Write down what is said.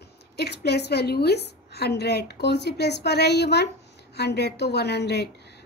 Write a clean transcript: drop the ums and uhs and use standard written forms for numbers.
Its place value is 100. कौन सी place पर है ये 1? 100, तो 100.